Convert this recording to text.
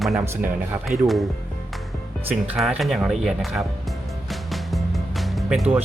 มานำเสนอนะครับ ให้ดู สินค้ากันอย่างละเอียดนะครับ เป็นตัว